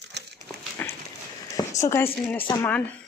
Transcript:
So guys मैंने सामान।